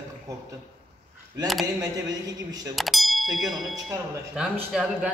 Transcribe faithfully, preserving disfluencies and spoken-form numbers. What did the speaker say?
Korktum. Ulan benim M T B'deki gibi işte bu. Söküyorsun onu, çıkar buradan şimdi. Tamam işte abi ben.